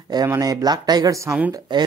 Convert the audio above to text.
মানে black tiger sound এর।